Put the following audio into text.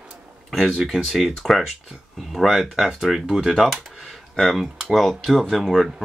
As you can see, it crashed right after it booted up. Well, two of them were